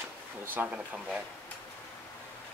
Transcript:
It's not going to come back.